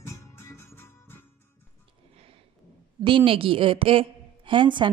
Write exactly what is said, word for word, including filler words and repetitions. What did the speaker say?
Di ne gi o̱t'e, hentsa.